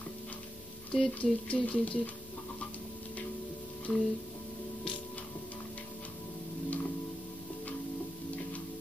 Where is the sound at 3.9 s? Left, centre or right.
Left.